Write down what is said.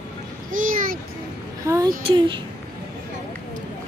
Hi.